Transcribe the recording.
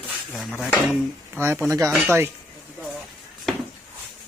Yan, marami pong nag-aantay.